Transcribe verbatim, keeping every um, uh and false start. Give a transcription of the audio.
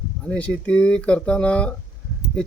आणि शेती करताना.